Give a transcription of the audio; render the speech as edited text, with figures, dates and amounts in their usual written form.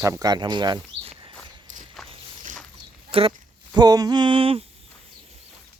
ทำการทำงาน ครับผม